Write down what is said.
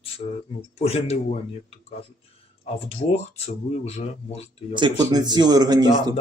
Це, ну, в полі не воїн, як то кажуть. А вдвох це ви вже можете якось Це як одне цілий організм. Да.